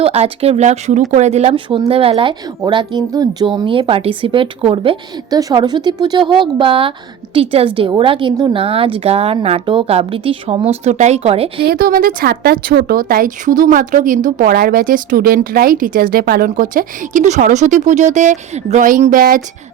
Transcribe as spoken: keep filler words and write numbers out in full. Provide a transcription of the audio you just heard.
তো আজকের ব্লগ শুরু করে দিলাম সন্ধেবেলায়। ওরা কিন্তু জমিয়ে পার্টিসিপেট করবে। তো সরস্বতী পুজো হোক বা টিচার্স ডে, ওরা কিন্তু নাচ, গান, নাটক, আবৃত্তি সমস্তটাই করে। যেহেতু আমাদের ছাদটা ছোট, তাই শুধুমাত্র কিন্তু পড়ার ব্যাচের স্টুডেন্টরাই টিচার্স ডে পালন করছে। কিন্তু সরস্বতী পুজোতে ড্রয়িং ব্যাচ।